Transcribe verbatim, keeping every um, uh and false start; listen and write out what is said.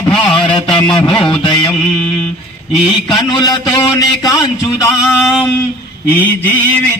భారత మహోదయం ఈ కనులతోనే కాంచుదాం ఈ జీవిత.